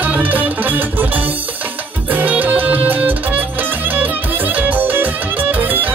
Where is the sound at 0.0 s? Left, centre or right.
Right.